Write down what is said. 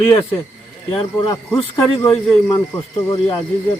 আছে। ইয়াৰ পৰা খোজকাঢ়ি গৈ যে ইমান কষ্ট কৰি আজি যে।